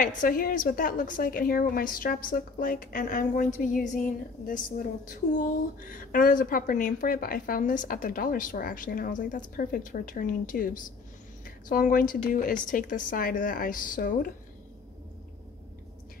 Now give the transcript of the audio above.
Alright, so here's what that looks like, and here are what my straps look like, and I'm going to be using this little tool. I know there's a proper name for it, but I found this at the dollar store actually, and I was like, that's perfect for turning tubes. So all I'm going to do is take the side that I sewed.